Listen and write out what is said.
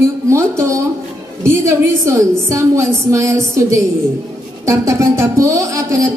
Motto, be the reason someone smiles today. Taptapan ta po akun.